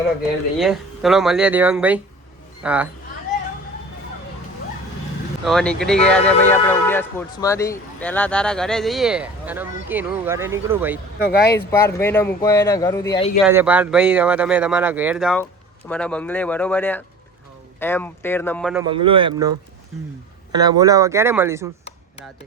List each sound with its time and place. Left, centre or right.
0.6 s speech: centre
5.5 s speech: centre
11.3 s speech: left
11.5 s speech: centre
13.4 s speech: centre
18.9 s speech: centre